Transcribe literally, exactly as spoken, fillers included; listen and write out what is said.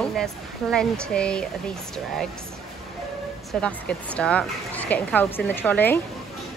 There's plenty of Easter eggs, so that's a good start. Just getting Colbs in the trolley.